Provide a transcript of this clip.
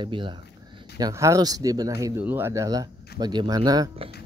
Bilang, yang harus dibenahi dulu adalah bagaimana.